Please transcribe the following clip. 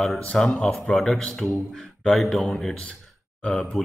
Sum of products to write down its Boolean.